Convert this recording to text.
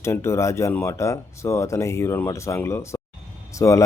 Assistant రాజు అనమాట. So అతనే hero అనమాట సాంగ్లో. సో అలా.